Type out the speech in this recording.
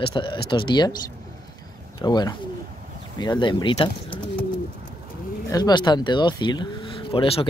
Estos días. Pero bueno, mira el de hembrita. Es bastante dócil, por eso.